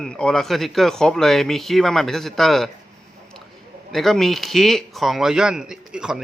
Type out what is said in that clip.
Oracle Trigger ครบเลย มีคีมาใหม่เป็นซิสเตอร์ แล้วก็มีคีของรอยัลขอ